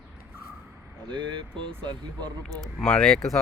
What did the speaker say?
അത് ഇപ്പോൾ സണ്ണ് പറഞ്ഞപ്പോൾ മഴയൊക്കെ.